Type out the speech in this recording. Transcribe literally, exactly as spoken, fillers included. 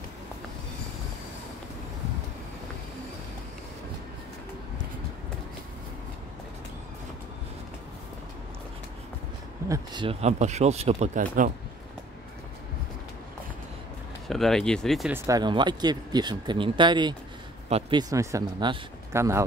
Все, обошел, все показал. Все, дорогие зрители, ставим лайки, пишем комментарии, подписываемся на наш канал.